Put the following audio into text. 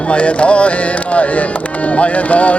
Maje doj, maje, maje doj.